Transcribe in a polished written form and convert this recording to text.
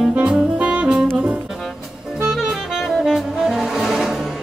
(no speech)